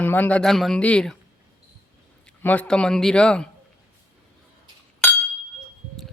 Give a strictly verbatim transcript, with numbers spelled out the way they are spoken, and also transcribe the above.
હનુમાન દાદાનું મંદિર, મસ્ત મંદિર હ.